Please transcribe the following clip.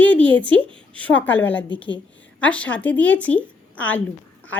দিয়েছি সকালবেলার দিকে, আর সাথে দিয়েছি আলু।